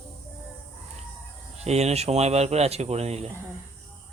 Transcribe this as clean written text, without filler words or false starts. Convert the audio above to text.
সেই জন্য সময় বার করে আজকে করে নিলে। হ্যাঁ।